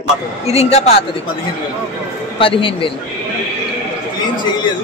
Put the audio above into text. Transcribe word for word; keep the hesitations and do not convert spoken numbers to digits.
ఇది ఇంకా పాతది. పదిహేను వేలు. పదిహేను వేలు. క్లీన్ చేయలేదు.